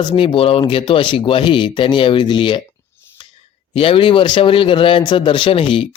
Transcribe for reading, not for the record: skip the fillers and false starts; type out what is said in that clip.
मी बोलावून घेतो, अशी ग्वाही त्यांनी यावेळी दिली आहे. यावेळी वर्षावरील गणरायांचं दर्शनही.